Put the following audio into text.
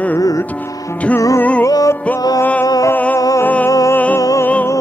To abound.